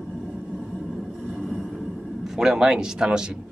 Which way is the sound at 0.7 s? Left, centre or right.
Centre.